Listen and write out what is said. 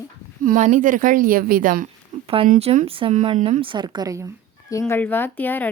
மனிதர்கள் எவ்விதம்? பஞ்சும் செம்மண்ணும் சர்க்கரையும். எங்கள் வாத்தியார்.